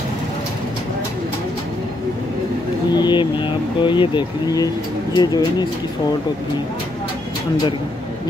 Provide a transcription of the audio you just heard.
ये मैं आपको ये देख लें, ये जो है ना इसकी सॉल्ट होती है अंदर की।